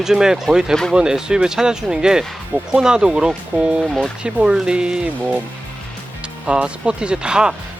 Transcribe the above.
요즘에 거의 대부분 SUV 찾아주는 게 뭐 코나도 그렇고 뭐 티볼리, 뭐 스포티지 다.